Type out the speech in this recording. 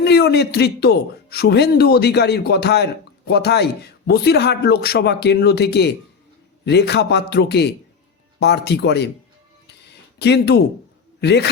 কেন্দ্রীয় নেতৃত্ব শুভেন্দু অধিকারীর কথায় বসিরহাট লোকসভা কেন্দ্র থেকে রেখা পাত্রকে প্রার্থী করে। কিন্তু রেখা